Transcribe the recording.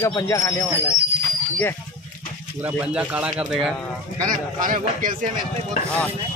का पंजा खाने वाला है, ठीक है, पूरा पंजा काला कर देगा। खाने बहुत कैल्शियम है इसमें, बहुत। हाँ।